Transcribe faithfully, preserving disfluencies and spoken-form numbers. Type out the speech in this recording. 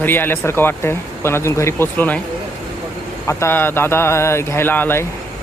घरी आल्यासारखं वाटतंय, पण अजून घरी पोचलो नाही. आता दादा घ्यायला आलाय.